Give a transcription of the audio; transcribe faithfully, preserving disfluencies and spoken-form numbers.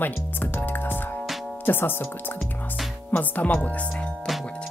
前に作っておいてください。じゃあ早速作っていきます。まず卵ですね。卵入れて。